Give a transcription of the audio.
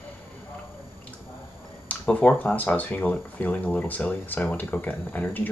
Before class, I was feeling a little silly, so I went to go get an energy